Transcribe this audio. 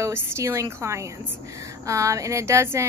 stealing clients. And it doesn't.